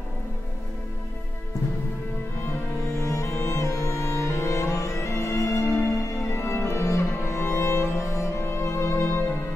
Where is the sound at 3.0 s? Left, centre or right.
Left.